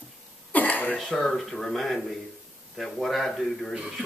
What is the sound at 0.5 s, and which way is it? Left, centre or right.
Cough, left.